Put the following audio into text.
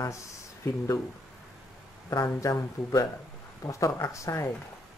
Mas Vindo terancam bubar. Poster Aksai.